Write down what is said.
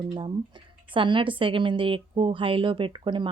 సన్నటి సెగ మీద ఎక్కువ హైలో పెట్టుకొని.